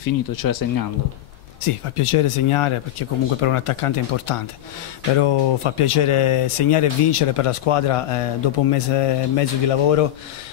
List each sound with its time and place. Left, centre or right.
0.0 s speech: left
1.6 s speech: left